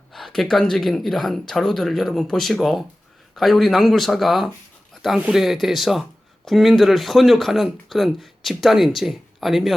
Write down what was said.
객관적인 이러한 자료들을 여러분 보시고 과연 우리 낭불사가 땅굴에 대해서 국민들을 현역하는 그런 집단인지 아니면.